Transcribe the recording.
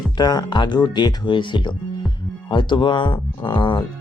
এটা আগেও ডেট হয়েছিল, হয়তোবা।